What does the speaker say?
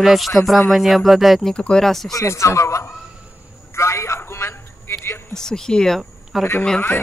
Что Брахма не обладает никакой расы в сердце. Сухие аргументы.